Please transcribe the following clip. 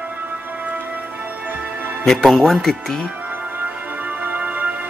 Me pongo ante ti.